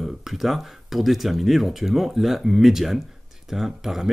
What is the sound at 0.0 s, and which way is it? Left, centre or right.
Speech, centre.